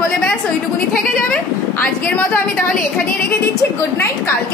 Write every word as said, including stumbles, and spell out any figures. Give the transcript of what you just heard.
ব্যাস ওইটুকুনি থেকে যাবে। আজকের মতো আমি তাহলে এখানেই রেখে দিচ্ছি। গুড নাইট, কালকে।